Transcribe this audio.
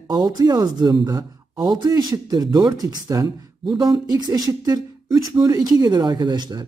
6 yazdığımda 6 eşittir 4x'ten buradan x eşittir 3 bölü 2 gelir arkadaşlar.